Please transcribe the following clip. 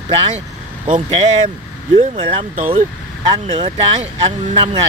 Trái. Còn trẻ em dưới 15 tuổi ăn nửa trái, ăn 5 ngày.